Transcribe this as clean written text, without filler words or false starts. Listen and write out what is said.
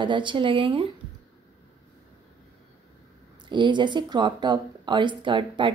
ज़्यादा अच्छे लगेंगे। ये जैसे क्रॉप टॉप और स्कर्ट।